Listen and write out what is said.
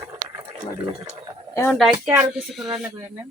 এখন ডাইকে আরো কিছুক্ষণ রান্না করে নেন।